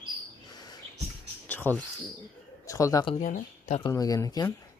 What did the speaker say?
Chexol taqilgani, taqilmagan ekan.